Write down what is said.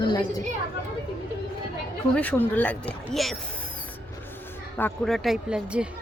লাগছে, খুবই সুন্দর লাগছে। ইয়েস, বাঁকুড়া টাইপ লাগছে।